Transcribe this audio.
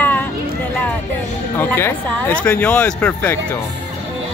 De la casada. Español es perfecto.